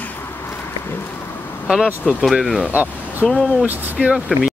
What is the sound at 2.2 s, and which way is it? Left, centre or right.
Speech, centre.